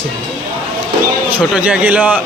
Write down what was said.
ছোট জাগিলা।